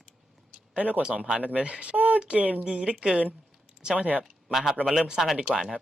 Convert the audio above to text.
เอ้ยเรากด2,000นะไม่ได้โอ้เกมดีเหลือเกิน ช่างมันเถอะครับมาครับเรามาเริ่มสร้างกันดีกว่านะครับ